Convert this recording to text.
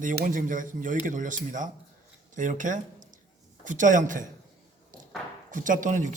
근데 요건 지금 제가 좀 여유 있게 돌렸습니다. 자, 이렇게 구자 형태, 구자 또는